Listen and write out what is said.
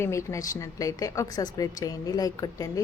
మీకు నచ్చినట్లయితే ఒక సబ్స్క్రైబ్ చేయండి, లైక్ కొట్టండి.